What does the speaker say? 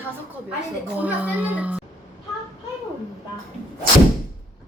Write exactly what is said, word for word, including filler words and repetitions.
다섯 컵이었어. 아니 근데 겁나 셌는데. 파 파이브입니다.